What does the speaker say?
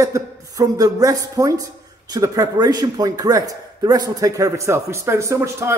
Get from the rest point to the preparation point correct, the rest will take care of itself. We spend so much time